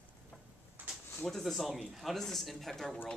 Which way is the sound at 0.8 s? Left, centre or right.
Right.